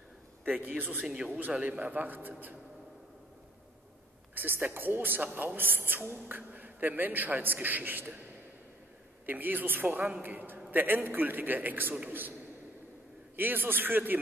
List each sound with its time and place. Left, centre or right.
1.0 s speech: centre
1.6 s a man's voice: right
4.4 s a man's voice: right
5.3 s a man's voice: centre
5.6 s a man's voice: right
9.2 s a man's voice: right
13.4 s a man's voice: right